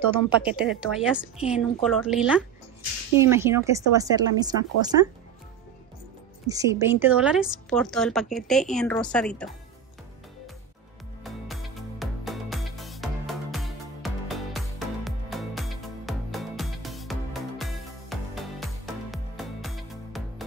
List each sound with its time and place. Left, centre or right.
0.1 s speech: centre
6.4 s speech: centre
11.2 s music: centre